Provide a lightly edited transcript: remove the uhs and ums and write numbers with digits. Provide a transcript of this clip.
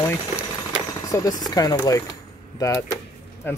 So this is kind of like that. And